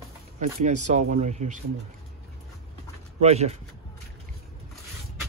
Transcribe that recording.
I think I saw one right here somewhere. Right here.